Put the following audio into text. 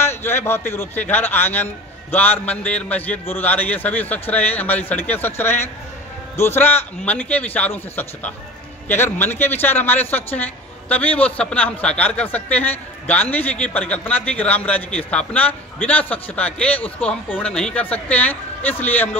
जो है भौतिक रूप से घर, आंगन, द्वार, मंदिर, मस्जिद, गुरुद्वारे, ये सभी स्वच्छ रहे, हमारी सड़कें स्वच्छ रहें। दूसरा, मन के विचारों से स्वच्छता, कि अगर मन के विचार हमारे स्वच्छ हैं तभी वो सपना हम साकार कर सकते हैं। गांधी जी की परिकल्पना थी कि राम राज्य की स्थापना बिना स्वच्छता के उसको हम पूर्ण नहीं कर सकते हैं, इसलिए हम लोग।